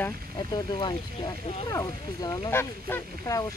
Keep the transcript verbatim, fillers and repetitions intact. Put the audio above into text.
Этого дуванчика. И травушку взяла. Но видите, травушка.